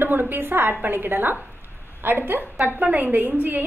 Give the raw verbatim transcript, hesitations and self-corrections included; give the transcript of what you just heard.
மூணு பீஸாக ஆட் பண்ணிக்கிடலாம். அடுத்து கட் பண்ண இந்த இஞ்சியையும்